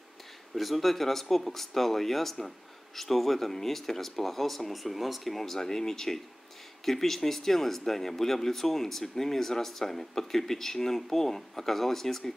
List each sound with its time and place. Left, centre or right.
0.6 s speech: centre
5.4 s speech: centre